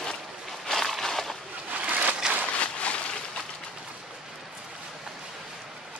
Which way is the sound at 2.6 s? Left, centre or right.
Left.